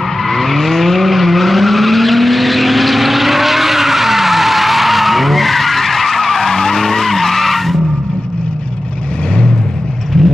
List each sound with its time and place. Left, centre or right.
0.3 s vehicle: centre
10.1 s vehicle: centre